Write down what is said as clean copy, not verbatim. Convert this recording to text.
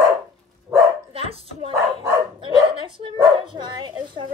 That's 20. Okay, the next flavor we're gonna try is strawberry.